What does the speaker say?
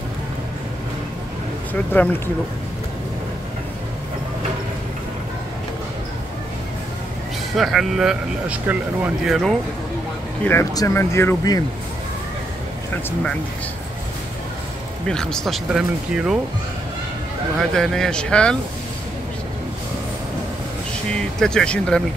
9 دراهم الكيلو. تفاح الاشكال الألوان ديالو كيلعب الثمن ديالو بين شحال تما عندك، بين 15 درهم الكيلو. وهذا هنايا شحال؟ شي 23 درهم.